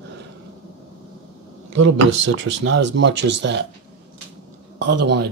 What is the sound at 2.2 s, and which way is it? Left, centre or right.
Speech, right.